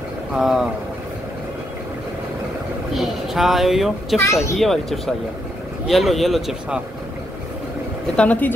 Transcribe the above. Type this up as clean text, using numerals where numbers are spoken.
ها، ڇا آيو اهو؟ چپس آهي، هيءَ واري چپس آئي آهي، yellow yellow chips. ها، هتان نٿي.